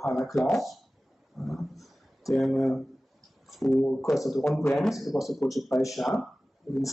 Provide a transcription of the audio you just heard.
HANA Cloud. Tem coisa do on-premise que você pode baixar.